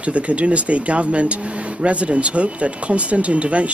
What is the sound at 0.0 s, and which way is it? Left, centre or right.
Speech, right.